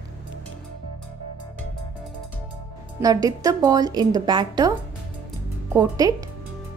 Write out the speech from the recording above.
Now dip the ball in the batter, coat it.